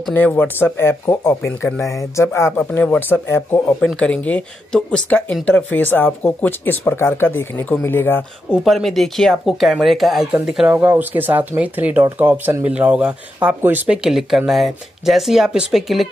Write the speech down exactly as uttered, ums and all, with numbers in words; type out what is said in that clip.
अपने WhatsApp app को open करना है। जब आप अपने व्हाट्सएप ऐप को ओपन करेंगे तो उसका इंटरफेस आपको कुछ इस प्रकार का देखने को मिलेगा। ऊपर में देखिए आपको कैमरे का आइकन दिख रहा होगा, उसके साथ में ही थ्री डॉट का ऑप्शन मिल रहा होगा। आपको इस पर क्लिक करना है। जैसे ही आप इस पर क्लिक